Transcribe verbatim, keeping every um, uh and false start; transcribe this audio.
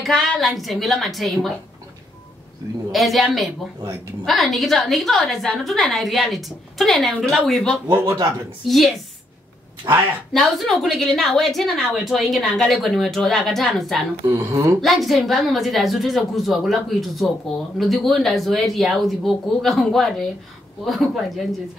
Ka lunch time ila mateimwe. Ethĩa mevo. Wagima. Ah, nikita nikita zano tunena reality. Tunena undula wivo. What, what happens? Yes. Haya. Na usino kulikili na we tena na weto ingi na ngaleko ni weto ya katano sano. Mhm. Lunch time pamo mazida zutweze kuzwa kula kwitu soko. Nduthi kuenda zoeri ya uthi boku kaongware kwa janjes.